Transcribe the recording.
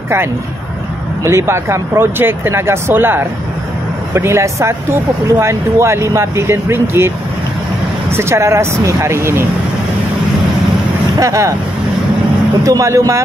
Melibatkan projek tenaga solar bernilai 1.25 bilion ringgit secara rasmi hari ini. Untuk makluman,